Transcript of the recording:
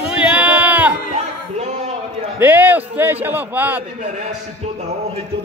Aleluia! Glória. Deus seja louvado. Ele merece toda a honra e toda